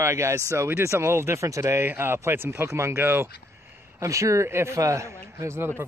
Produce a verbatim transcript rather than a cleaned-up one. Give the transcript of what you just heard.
All right, guys, so we did something a little different today. Uh, played some Pokemon Go. I'm sure if uh, There's another one. There's another Pokemon.